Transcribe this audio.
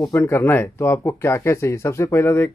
Open करना है तो आपको क्या क्या चाहिए। सबसे पहला तो एक